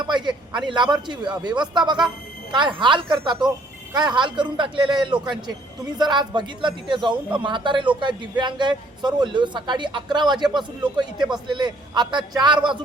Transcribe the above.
पाहिजे. आणि लाभार्थी व्यवस्था बघा, काय हाल करतात हो, काय हाल करून टाकलेले आहे लोकांचे. तुम्ही जर आज बघितलं तिथे जाऊन तर म्हातारे लोक आहेत, दिव्यांग आहे सर्व. सकाळी 11 वाजेपासून लोक इथे बसलेले आहे. आता 4 वाजून.